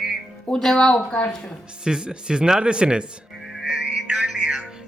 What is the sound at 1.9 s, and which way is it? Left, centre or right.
Speech, centre.